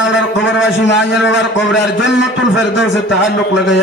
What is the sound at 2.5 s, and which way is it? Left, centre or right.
Speech, left.